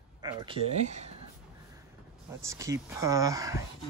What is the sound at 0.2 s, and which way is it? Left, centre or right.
Speech, centre.